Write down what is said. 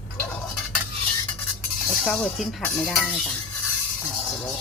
Extra virgin ผัดไม่ได้นะจ๊ะเดี๋ยวเรา